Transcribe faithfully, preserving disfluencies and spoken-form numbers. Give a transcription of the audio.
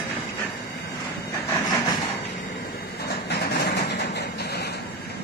(no speech)